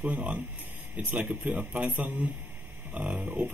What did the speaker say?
Going on. It's like a Python open.